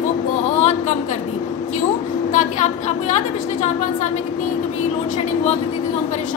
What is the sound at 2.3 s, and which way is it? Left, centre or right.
Speech, centre.